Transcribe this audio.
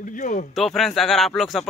तो फ्रेंड्स अगर आप लोग सपोर्ट।